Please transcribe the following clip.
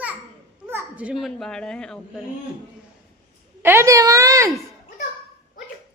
જીમન બાળા હે આવું કરે. એ દેવાંશ.